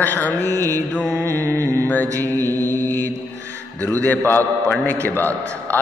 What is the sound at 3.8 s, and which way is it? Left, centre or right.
A man's voice, left.